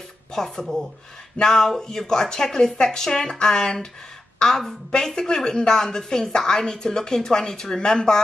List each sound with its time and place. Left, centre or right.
0.3 s speech: centre